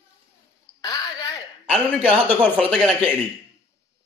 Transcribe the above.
Haa, Daahir. Anigu ninkaan hadda ka hor faladaganaan ka celiyey.